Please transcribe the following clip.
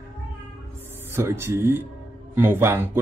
Sợi chỉ màu vàng.